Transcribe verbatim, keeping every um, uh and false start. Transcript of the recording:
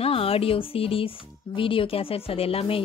Audio CDs, video cassettes அது எல்லாமே.